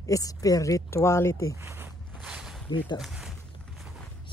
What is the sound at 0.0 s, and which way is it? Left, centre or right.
Speech, centre.